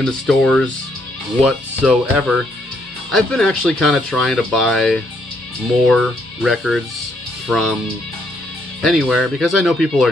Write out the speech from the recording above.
Into stores whatsoever. I've been actually kind of trying to buy more records from anywhere because I know people are